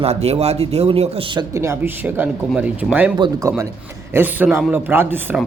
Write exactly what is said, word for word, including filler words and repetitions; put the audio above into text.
నా దేవాది దేవుని యొక్క శక్తిని, అభిషేకాన్ని కుమ్మరించి మహిమ పొందుకోమని యేసునామంలో ప్రార్థిస్తున్నాం.